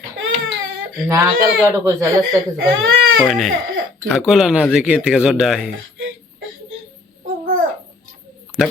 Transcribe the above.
না, কালকে অটো কইছে, আজকে কিছু কয় নাই। কয় নাই? আর কইলা না যে কে থেকে জ্বরটা আহে?